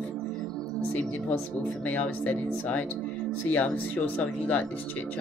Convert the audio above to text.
It seemed impossible for me. I was dead inside. So yeah, I'm sure some of you like this chit chat.